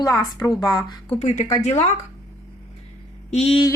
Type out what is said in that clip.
Була спроба купити Каділак. І